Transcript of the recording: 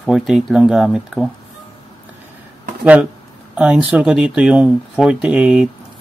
48 lang gamit ko. Well, install ko dito yung 48.